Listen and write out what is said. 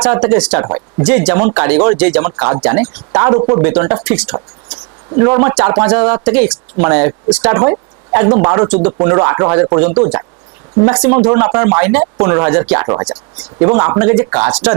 হাজার থেকে স্টার্ট হয়। যে যেমন কারিগর, যে যেমন কাজ জানে, তার উপর বেতনটা ফিক্সড হয়। নর্মাল 4-5 হাজার থেকে মানে স্টার্ট হয়, একদম 12, 14, 15, 18 হাজার পর্যন্ত যায়। ম্যাক্সিমাম ধরুন আপনার মাইনে 15,000 কি 18,000। এবং আপনাকে যে কাজটা